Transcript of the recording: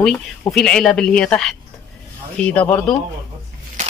وفي العلب اللي هي تحت، في ده برضو.